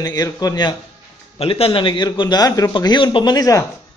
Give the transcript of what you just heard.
Ning aircon niya. Palitan lang ning aircon daan pero paghion pa man ni siya.